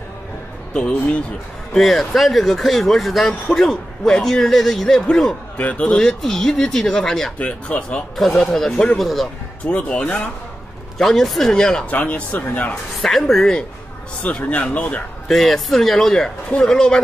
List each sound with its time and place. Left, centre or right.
0.7 s speech: centre
1.7 s speech: centre
5.6 s speech: left
7.3 s speech: left
8.2 s speech: centre
9.7 s speech: left
11.0 s speech: centre
11.9 s speech: left
13.0 s speech: centre
14.2 s speech: left
15.2 s speech: centre